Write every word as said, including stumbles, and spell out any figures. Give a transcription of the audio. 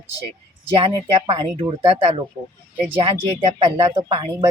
છે. જ્યાં ને ત્યાં પાણી ઢોળતા હતા લોકો, કે જ્યાં જઈએ ત્યાં પહેલાં તો પાણી.